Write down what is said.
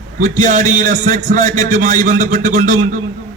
കുറ്റ്യാടിയിലെ sex റാക്കറ്റുമായി ബന്ധപ്പെട്ടുകൊണ്ടും.